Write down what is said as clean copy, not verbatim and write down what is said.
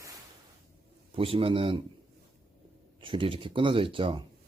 보시면은 줄이 이렇게 끊어져 있죠.